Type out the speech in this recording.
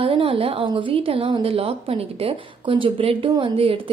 அதனால அவங்க வீட்டெல்லாம் வந்து லாக் பண்ணிக்கிட்டு கொஞ்சம் பிரெட்டும் வந்து எடுத்து.